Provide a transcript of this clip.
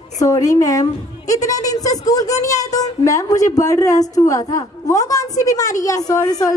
Sorry ma'am. इतने दिन से स्कूल क्यों नहीं आए तुम? मैम मुझे बेड रेस्ट हुआ था। वो कौन सी बीमारी है? Sorry sorry.